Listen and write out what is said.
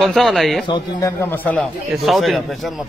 कौन सा वाला है ये? साउथ इंडियन का मसाला. ये साउथ इंडियन। Special.